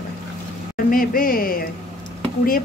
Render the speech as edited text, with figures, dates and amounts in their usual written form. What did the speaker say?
ଆମେ ଏବେ 20।